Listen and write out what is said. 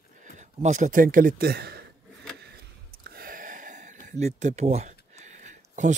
Om man ska tänka lite på.